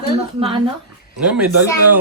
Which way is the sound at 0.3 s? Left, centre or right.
Centre.